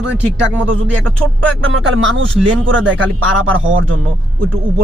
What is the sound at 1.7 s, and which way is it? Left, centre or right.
Speech, right.